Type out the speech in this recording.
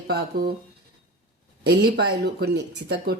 పాకు, ఎల్లిపాయలు కొన్ని చితక్కొట్టి.